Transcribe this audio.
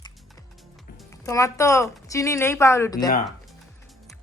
তোমার তো চিনি নেই পাউরুটিতে। না।